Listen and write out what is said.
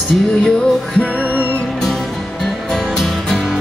Steal your crown.